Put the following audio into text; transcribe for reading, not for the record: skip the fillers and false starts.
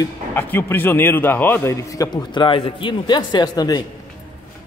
Aqui o prisioneiro da roda, ele fica por trás aqui, não tem acesso também.